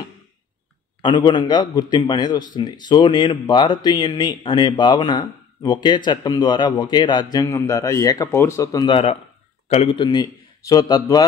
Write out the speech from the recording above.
అనుగుణంగా గుర్తింపు అనేది వస్తుంది. సో నేను భారతీయుణ్ణి అనే భావన ఒకే చట్టం ద్వారా, ఒకే రాజ్యాంగం ద్వారా, ఏక పౌరసత్వం ద్వారా కలుగుతుంది. సో తద్వారా.